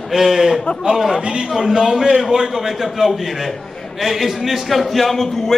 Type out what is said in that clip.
Allora vi dico il nome e voi dovete applaudire. E ne scartiamo due.